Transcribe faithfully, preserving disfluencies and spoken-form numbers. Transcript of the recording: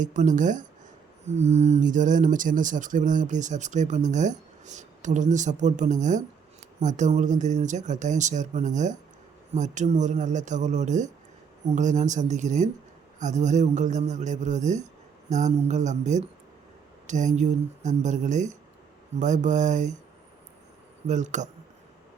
Like பண்ணுங்கள். இதுவரை நம்ம சேனலை சப்ஸ்கிரைப் பண்ணாங்க, ப்ளீஸ் சப்ஸ்கிரைப் பண்ணுங்கள். தொடர்ந்து சப்போர்ட் பண்ணுங்கள். மற்றவங்களுக்கும் தெரிஞ்சால் கட்டாயம் ஷேர் பண்ணுங்கள். மற்றும் ஒரு நல்ல தகவலோடு உங்களை நான் சந்திக்கிறேன். அதுவரை உங்களிடம் விடைபெறுவது நான் உங்கள் அம்பேத். Thank you நண்பர்களே. பாய் பாய். Welcome.